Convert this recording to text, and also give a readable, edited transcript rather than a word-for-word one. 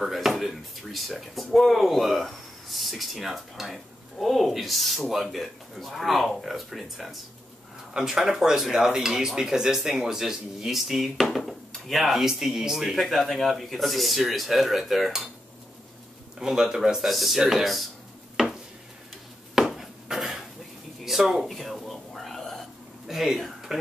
Guys did it in 3 seconds. Whoa! 16-ounce pint. Oh. You just slugged it. It was pretty. Yeah, it was pretty intense. I'm trying to pour this without the yeast because this thing was just yeasty. Yeah. Yeasty, yeasty. When we picked that thing up, you could see. That's a serious head right there. I'm gonna let the rest of that just sit there. You get a little more out of that. Hey, putting